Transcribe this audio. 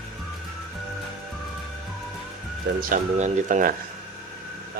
Dan sambungan di tengah.